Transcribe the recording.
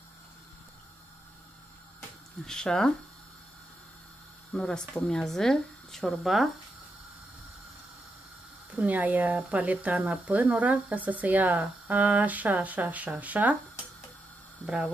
Așa. Nora spumează ciorba. Pune aia paleta în apă, Nora, ca să se ia așa, așa, așa, așa. Bravo.